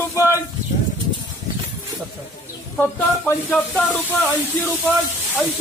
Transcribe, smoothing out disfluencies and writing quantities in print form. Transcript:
रुपये, 70, 75 रुपये, 80 रुपये, 80.